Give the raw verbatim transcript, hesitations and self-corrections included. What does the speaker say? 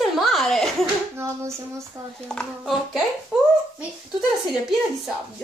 Al mare! No, non siamo stati al mare. Ok. Uh, tutta la sedia piena di sabbia.